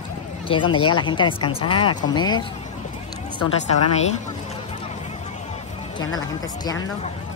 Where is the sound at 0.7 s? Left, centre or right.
Left.